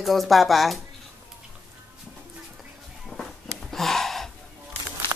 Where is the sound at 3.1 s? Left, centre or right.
Centre.